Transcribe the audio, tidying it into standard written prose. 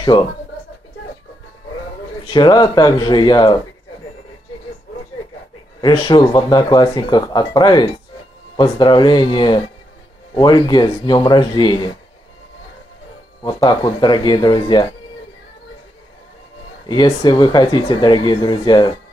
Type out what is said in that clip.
Еще. Вчера также я решил в Одноклассниках отправить поздравление Ольге с днем рождения. Вот так вот, дорогие друзья. Если вы хотите, дорогие друзья,